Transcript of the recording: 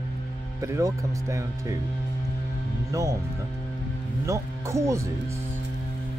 But it all comes down to not causes.